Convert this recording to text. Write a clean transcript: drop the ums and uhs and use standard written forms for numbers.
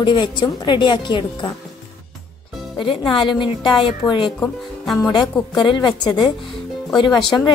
വെച്ചും റെഡിയാക്കിയെടുക്കാം. ഒരു 4 മിനിറ്റ് ആയപ്പോഴേക്കും നമ്മുടെ കുക്കറിൽ വെച്ചത് ഒരു വശം.